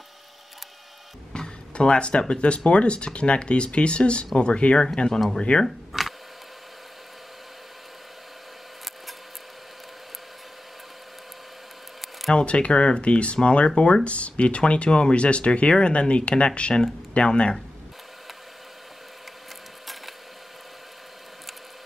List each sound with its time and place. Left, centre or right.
1.7 s speech: left
4.9 s speech: left
5.5 s speech: left
5.9 s a sound: centre
12.4 s speech: left